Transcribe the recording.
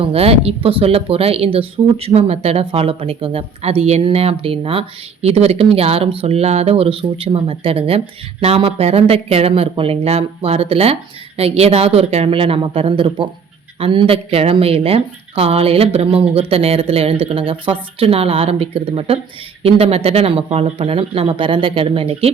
இப்போ சொல்ல போகிற இந்த சூட்சும மெத்தடை ஃபாலோ பண்ணிக்கோங்க. அது என்ன அப்படின்னா, இது வரைக்கும் யாரும் சொல்லாத ஒரு சூட்சும மெத்தடுங்க. நாம் பிறந்த கிழமை இருக்கும் இல்லைங்களா, வாரத்தில் ஏதாவது ஒரு கிழமையில நம்ம பிறந்திருப்போம். அந்த கிழமையில காலையில் பிரம்ம முகூர்த்த நேரத்தில் எழுந்துக்கணுங்க. ஃபஸ்ட்டு நாள் ஆரம்பிக்கிறது மட்டும் இந்த மெத்தடை நம்ம ஃபாலோ பண்ணணும். நம்ம பிறந்த கிழமை அன்னைக்கு.